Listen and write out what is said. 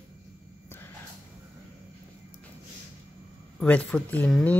Wet food ini.